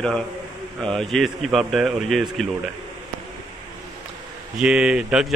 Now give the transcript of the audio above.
रहा। ये इसकी वापडा है और ये इसकी लोड है। ये डक।